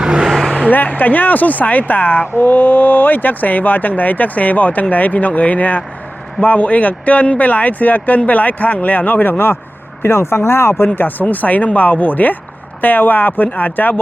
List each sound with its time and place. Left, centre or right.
0.0 s vehicle: centre
0.7 s speech: left
10.0 s speech: left
10.8 s speech: left